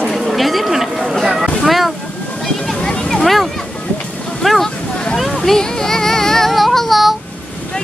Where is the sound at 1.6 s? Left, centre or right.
Centre.